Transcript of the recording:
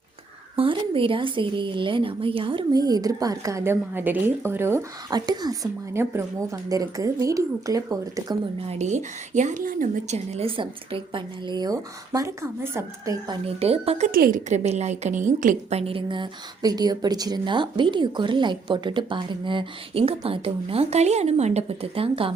மாறன் வீரா சீரியலில் நாம் யாருமே எதிர்பார்க்காத மாதிரி ஒரு அட்டகாசமான ப்ரொமோ வந்திருக்கு. வீடியோக்குள்ளே போகிறதுக்கு முன்னாடி யாரெல்லாம் நம்ம சேனலை சப்ஸ்கிரைப் பண்ணலையோ மறக்காமல் சப்ஸ்கிரைப் பண்ணிவிட்டு பக்கத்தில் இருக்கிற பெல் ஐக்கனையும் கிளிக் பண்ணிடுங்க. வீடியோ பிடிச்சிருந்தா வீடியோக்கு ஒரு லைக் போட்டுட்டு பாருங்கள். இங்கே பார்த்தோன்னா கல்யாண மண்டபத்தை தான்.